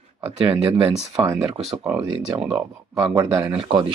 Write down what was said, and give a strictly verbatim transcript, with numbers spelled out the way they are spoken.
Altrimenti Advanced Finder, questo qua lo utilizziamo dopo. Va a guardare nel codice.